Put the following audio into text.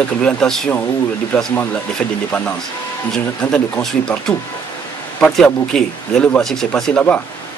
L'orientation ou le déplacement des fêtes d'indépendance, nous sommes en train de construire partout. Partez à Boké, vous allez voir ce qui s'est passé là-bas.